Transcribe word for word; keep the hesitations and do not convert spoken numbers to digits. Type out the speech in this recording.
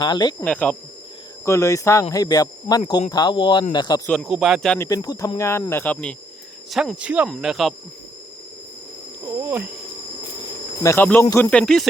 หาเล็กนะครับ ก็เลยสร้างให้แบบมั่นคงถาวรนะครับ ส่วนครูบาอาจารย์นี่เป็นผู้ทำงานนะครับนี่ ช่างเชื่อมนะครับ โอ้ย นะครับ ลงทุนเป็นพิเศ